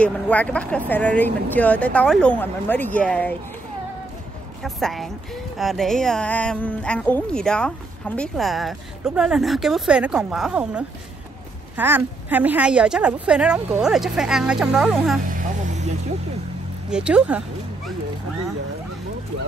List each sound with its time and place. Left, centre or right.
0.0 s speech: centre
4.6 s speech: centre
15.2 s vehicle: right
16.9 s speech: centre